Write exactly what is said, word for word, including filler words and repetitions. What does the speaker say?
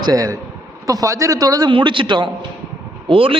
சரி, இப்போ ஃபஜ்ர் தொழுது முடிச்சிட்டோம். ஒரு.